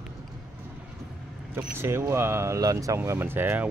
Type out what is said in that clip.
Chút xíu lên xong rồi mình sẽ.